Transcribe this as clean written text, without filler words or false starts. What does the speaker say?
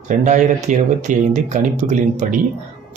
2025 கணிப்புகளின்படி.